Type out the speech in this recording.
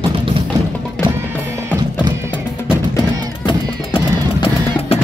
(no speech)